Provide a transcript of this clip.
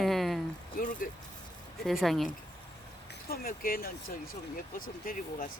요렇게 세상에. 처음에 걔는 저기 좀 예뻐서 데리고 갔어.